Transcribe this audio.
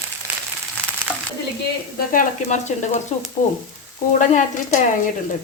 ഇതിലേക്ക് ഇതൊക്കെ ഇളക്കി മറിച്ചിട്ടുണ്ട്. കുറച്ച് ഉപ്പും കൂടെ ഞാൻ ഇത്തിരി തേങ്ങ ഇട്ടിട്ടുണ്ട്.